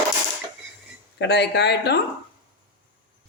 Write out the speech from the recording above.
கடாய் காயட்டும்.